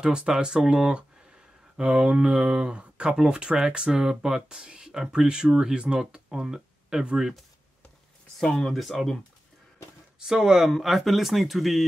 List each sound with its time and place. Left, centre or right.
0.0 s speech: centre
8.4 s speech: centre
8.7 s speech: centre
10.2 s speech: centre